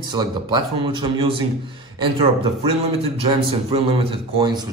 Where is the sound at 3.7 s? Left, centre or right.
Centre.